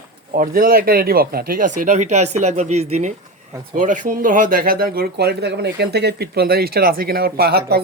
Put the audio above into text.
Original একটা ready বকনা, ঠিক আছে। এটা হিটে আসছিল একবার 20 দিনে। গরুটা সুন্দর হয় দেখা দেন, গরুর কোয়ালিটি দেখাবেন, এখান থেকে পিঠ পর্যন্ত স্টার আছে কিনা, ওর পা হাত পা।